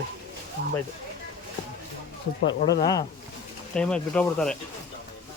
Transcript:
ತುಂಬ ಇದು super. ಹೊಡೋದಾ? Time ಆಯ್ತು, ಬಿಟ್ಟೋಗ್ಬಿಡ್ತಾರೆ.